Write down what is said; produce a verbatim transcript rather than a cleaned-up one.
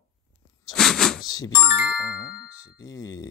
자, 십이, 어, 십이.